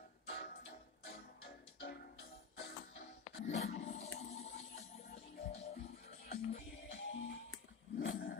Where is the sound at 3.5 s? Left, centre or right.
Left.